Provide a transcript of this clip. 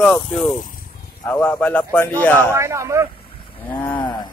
Gob tu. Awak balapan liar. Ya.